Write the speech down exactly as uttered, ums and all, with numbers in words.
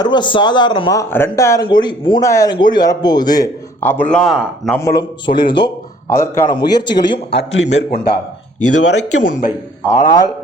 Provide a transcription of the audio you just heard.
சர்வ சாதாரணமாக ரெண்டாயிரம் கோடி மூணாயிரம் கோடி வரப்போகுது அப்படிலாம் நம்மளும் சொல்லியிருந்தோம். அதற்கான முயற்சிகளையும் அட்லி மேற்கொண்டார். இதுவரைக்கும் உண்மை. ஆனால்.